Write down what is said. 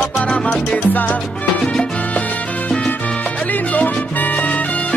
Para matizar. ¡Qué lindo!